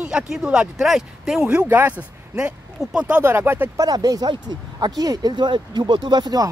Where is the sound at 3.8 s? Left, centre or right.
Right.